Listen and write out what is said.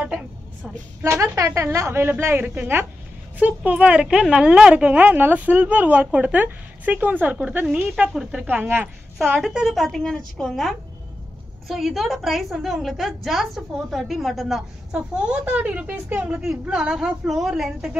Sorry, flower பேட்டர்னில் அவைலபிளாக இருக்குங்க. சூப்பராக இருக்குது, நல்லா இருக்குங்க. நல்லா சில்வர் ஒர்க் கொடுத்து சீக்வன்ஸ் ஒர்க் கொடுத்து நீட்டாக கொடுத்துருக்காங்க. ஸோ அடுத்தது பார்த்தீங்கன்னு வச்சுக்கோங்க. ஸோ இதோட ப்ரைஸ் வந்து உங்களுக்கு ஜஸ்ட் 430 மட்டும்தான். ஸோ 430 ருபீஸ்க்கு உங்களுக்கு இவ்வளோ அழகாக ஃப்ளோர் லென்த்துக்கு.